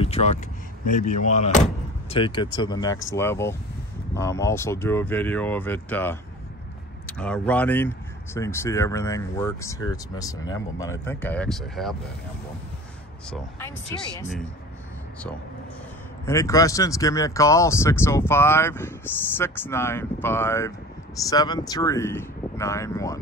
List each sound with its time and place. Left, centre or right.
0.0 s a sound: left
0.9 s speech: left; by 12.0 s centre
13.3 s speech: centre
16.3 s speech: centre